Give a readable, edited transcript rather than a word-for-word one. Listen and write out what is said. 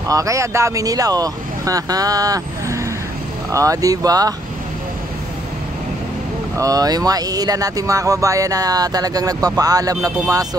Oh, kaya dami nila oh. Oh, di ba? Oh, yung mga iilan natin mga kababayan na talagang nagpapaalam na pumasok.